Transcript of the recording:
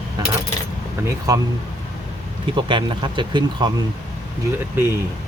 นะครับตอนนี้คอม ที่โปรแกรมนะครับจะขึ้นคอม USB